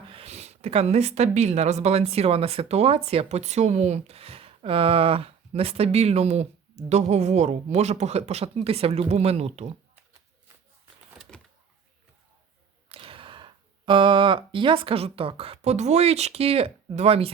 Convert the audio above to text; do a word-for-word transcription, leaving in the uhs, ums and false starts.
Така нестабільна, розбалансована ситуація по цьому е, нестабільному договору може пох- пошатнутися в будь-яку минуту. Е, я скажу так, по двоєчки два місяці.